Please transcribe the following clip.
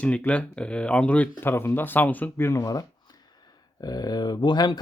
Kesinlikle Android tarafında Samsung bir numara. Bu hem